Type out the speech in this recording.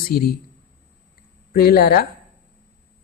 సిరి. ప్రియులారా.